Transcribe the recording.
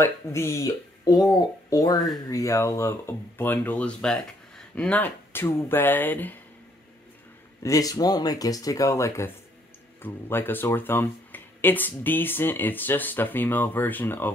But the Auriela bundle is back. Not too bad. This won't make you stick out like a sore thumb. It's decent. It's just a female version of